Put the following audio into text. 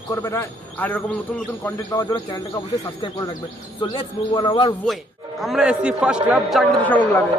করবে না। আর এরকম নতুন নতুন কন্টেন্ট পাওয়ার জন্য চ্যানেলটাকে অবশ্যই সাবস্ক্রাইব করে রাখবে। So let's move on our way. আমরা এসেছি ফার্স্ট ক্লাব জাগৃত সংঘ ক্লাবে।